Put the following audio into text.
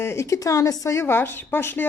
İki tane sayı var. Başlayalım.